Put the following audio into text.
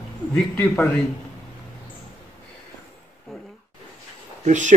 Victory Parade. Monsieur.